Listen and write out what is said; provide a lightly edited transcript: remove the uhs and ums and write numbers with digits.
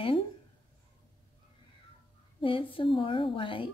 In with some more white.